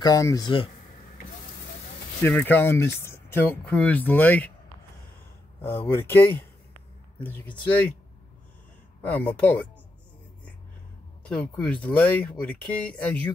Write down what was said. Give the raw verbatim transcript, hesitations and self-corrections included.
Column is uh, steering column is tilt, cruise, delay uh, with a key, as you can see. I'm a poet. Tilt, cruise, delay with a key, as you